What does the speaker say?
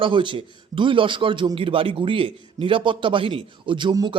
হয়েছে দুই লস্কর জঙ্গির বাড়ি গুড়িয়ে নিরাপত্তা বাহিনী ও জম্মু।